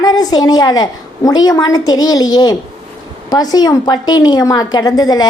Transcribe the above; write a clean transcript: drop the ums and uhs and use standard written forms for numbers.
சேனையால் முடியுமான்னு தெரியலையே. பசியும் பட்டினியுமா கிடந்ததில்.